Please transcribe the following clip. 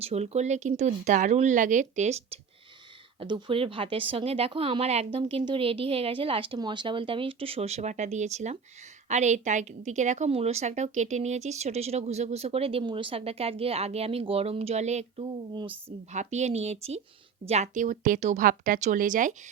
ঝোল করলে কিন্তু দারুণ লাগে টেস্ট দুপুরের ভাতের সঙ্গে। দেখো আমার একদম কিন্তু রেডি হয়ে গেছে। লাস্টে মশলা বলতে আমি একটু সর্ষে বাটা দিয়েছিলাম। আর এই তার দিকে দেখো মূলো শাকটাও কেটে নিয়েছি ছোটো ছোটো ঘুষো ঘুষো করে দিয়ে। মূলো শাকটাকে আগে আমি গরম জলে একটু ভাপিয়ে নিয়েছি, যাতে ওর তেতো ভাবটা চলে যায়।